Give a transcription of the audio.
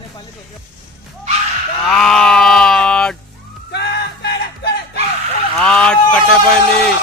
8 cut అయిపోయింది.